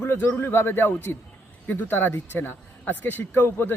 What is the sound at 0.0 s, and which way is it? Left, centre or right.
Speech, left.